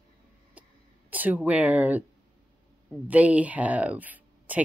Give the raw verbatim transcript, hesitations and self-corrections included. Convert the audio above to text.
to where they have taken.